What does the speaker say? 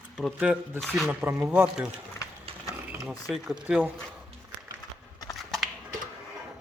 Проте доцільно промивати на цей котел.